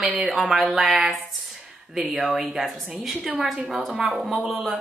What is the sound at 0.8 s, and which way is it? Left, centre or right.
Speech, centre.